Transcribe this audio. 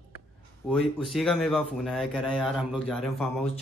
वही उसी का मेरे पास फ़ोन आया, कह रहा है यार हम लोग जा रहे हैं फार्म हाउस।